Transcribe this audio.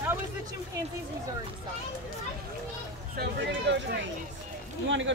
That was the chimpanzees we already saw. So we're gonna go to the. You want to go?